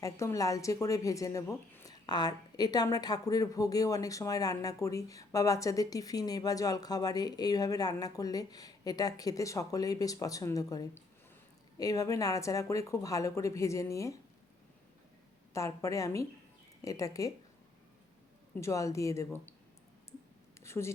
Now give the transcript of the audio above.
একদম লালচে করে ভেজে নেব। আর এটা আমরা ঠাকুরের ভোগেও অনেক সময় রান্না করি বা বাচ্চাদের টিফিনে বা জলখাবারে এইভাবে রান্না করলে এটা খেতে সকলেই বেশ পছন্দ করে। এইভাবে নাড়াচাড়া করে খুব ভালো করে ভেজে নিয়ে তারপরে আমি এটাকে জল দিয়ে দেব। সুজি।